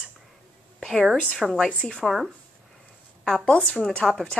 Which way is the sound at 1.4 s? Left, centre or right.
Centre.